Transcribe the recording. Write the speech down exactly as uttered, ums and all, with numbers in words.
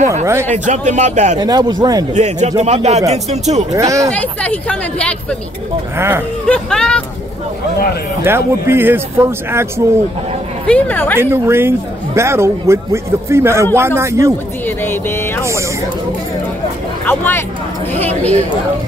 One, right? And jumped in my battle. And that was random. Yeah, and, and jumped in my battle against them too. Yeah. They said he coming back for me. Ah. That would be his first actual female, right? In the ring battle with, with the female. And why not you? With D N A, man. I don't want no. I want Hitman.